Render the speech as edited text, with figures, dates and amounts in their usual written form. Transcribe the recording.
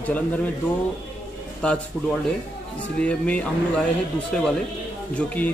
जालंधर में दो ताज food world है, इसलिए हम लोग आए हैं दूसरे वाले जो कि।